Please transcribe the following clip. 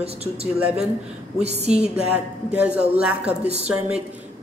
Verse 2 to 11, we see that there's a lack of discernment.